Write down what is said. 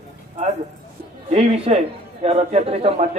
आज हे विषय या रथयात्रेच्या माध्यमातून.